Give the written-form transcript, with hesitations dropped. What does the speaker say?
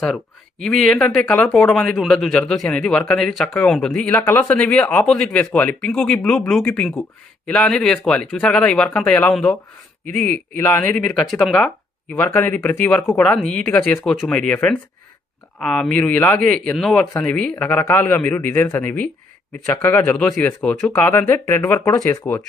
ఇవి ఏంటంటే కలర్ పోవడం అనేది ఉండదు. జర్దోసి అనేది వర్క్ అనేది చక్కగా ఉంటుంది. ఇలా కలర్స్ అనేవి ఆపోజిట్ వేసుకోవాలి. పింకుకి బ్లూ, బ్లూకి పింకు, ఇలా అనేది వేసుకోవాలి. చూసారు కదా ఈ వర్క్ అంతా ఎలా ఉందో. ఇది ఇలా అనేది మీరు ఖచ్చితంగా ఈ వర్క్ అనేది ప్రతి వర్క్ కూడా నీట్గా చేసుకోవచ్చు my dear friends. మీరు ఇలాగే ఎన్నో వర్క్స్ అనేవి రకరకాలుగా మీరు డిజైన్స్ అనేవి మీరు చక్కగా జర్దోసి వేసుకోవచ్చు. కాదంటే థ్రెడ్ వర్క్ కూడా చేసుకోవచ్చు.